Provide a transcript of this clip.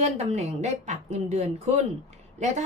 ลื่อนตำแหน่งได้ปรับเงินเดือนขึ้น และถ้า